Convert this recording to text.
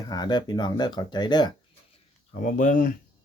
5เด้อพี่น้องเด้อเข้าใจเด้อ เข้ามาเบิ่ง